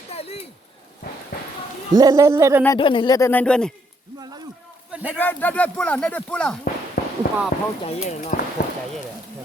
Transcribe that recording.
လဲၤလဲၤလဲၤတနၤဒွဲန့ၣ် လဲၤတနၤဒွဲန့ၣ်. နဲဒွဲပိလာ် နဲဒွဲပိလာ်.